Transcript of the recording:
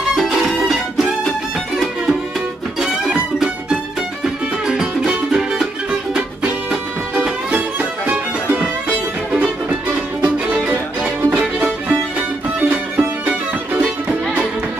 (no speech)